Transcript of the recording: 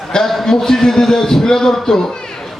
এক মুচি যদি যায় ছেলে ধরতো।